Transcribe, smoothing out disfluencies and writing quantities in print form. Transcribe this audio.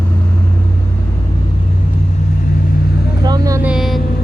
그러면은.